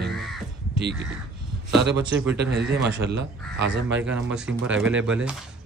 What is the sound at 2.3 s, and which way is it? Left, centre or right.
A man's voice, right.